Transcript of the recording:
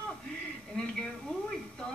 En el que, uy, todo.